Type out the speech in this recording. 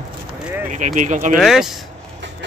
May kaibigan kami dito. Yes.